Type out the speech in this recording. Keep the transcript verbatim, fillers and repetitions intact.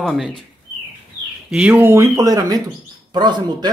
Novamente. E o empoleiramento próximo teto.